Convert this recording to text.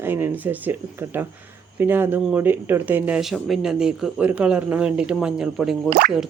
അതിനനുസരിച്ച് എടുക്കട്ടോ. പിന്നെ അതും കൂടി ഇട്ട് കൊടുത്തതിന് ശേഷം പിന്നെ അതിലേക്ക് ഒരു കളറിന് വേണ്ടിയിട്ട് മഞ്ഞൾപ്പൊടിയും കൂടി ചേർത്ത്.